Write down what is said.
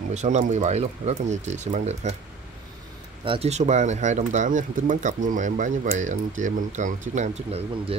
16 5 17 luôn, rất là nhiều chị sẽ mang được ha. Chiếc số 3 này 280 nha, tính bán cặp nhưng mà em bán như vậy anh chị em mình cần chiếc nam chiếc nữ mình dễ.